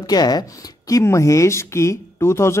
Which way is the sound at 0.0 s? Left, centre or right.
Left.